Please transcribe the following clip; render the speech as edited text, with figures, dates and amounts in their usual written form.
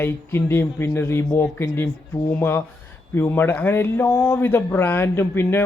നൈക്കിന്റെയും പിന്നെ റീബോക്കിന്റെയും പ്യൂമയുടെ അങ്ങനെ എല്ലാവിധ ബ്രാൻഡും പിന്നെ.